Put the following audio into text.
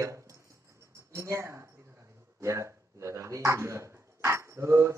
Ini ya 3 kali. Ya, 3 kali juga. Terus.